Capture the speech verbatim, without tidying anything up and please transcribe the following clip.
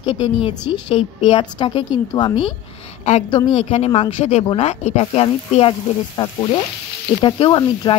কেটে নিয়েছি, সেই পেঁয়াজটাকে কিন্তু আমি একদমই এখানে মাংসে দেব না, এটাকে আমি পেঁয়াজ বেরেস্তা করে এটাকেও আমি ড্রাই।